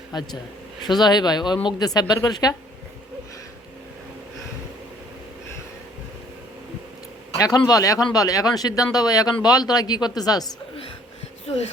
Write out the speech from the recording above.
আচ্ছা, সোজা হয়ে ভাই, ওই মুখ দিয়ে স্যাপ বের করিস কা? এখন বল, এখন বল, এখন সিদ্ধান্ত, এখন বল তোরা কি করতে চাস?